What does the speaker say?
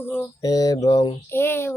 এবং।